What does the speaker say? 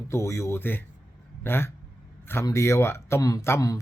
ตู่อยู่สินะ คำเดียวอะต้มตั้ม